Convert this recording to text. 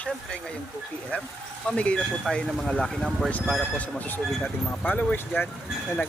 Siyempre, ngayong 2 p.m., mamigay na po tayo ng mga lucky numbers para po sa masusulit nating mga followers dyan na.